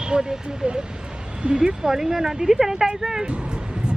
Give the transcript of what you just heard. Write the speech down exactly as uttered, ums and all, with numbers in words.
वो देखने के लिए। दीदी is calling ना, दीदी सैनिटाइजर।